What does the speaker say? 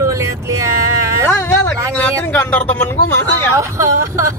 Lihat-lihat. Ya, lagi ngeliatin kantor temen gue mana ya? Oh.